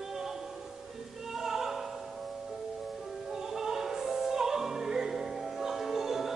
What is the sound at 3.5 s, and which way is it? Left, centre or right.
Opera, centre.